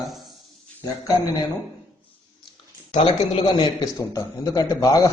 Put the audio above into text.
ఎక్కాన్ని నేను తలకిందులుగా నేర్పిస్తుంటాను. ఎందుకంటే బాగా.